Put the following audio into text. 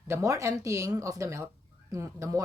The more emptying of the milk, the more